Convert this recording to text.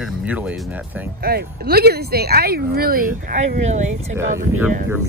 You're mutilating that thing. All right, look at this thing. I really took all the meat out. You're